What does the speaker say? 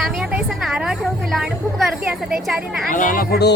आम्ही आता इथं नारळ ठेवू केला आणि खूप गर्दी असते त्याच्या आधी. फोटो.